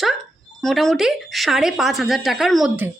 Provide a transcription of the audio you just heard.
মোটামুটি 5,500 টাকার মধ্যে।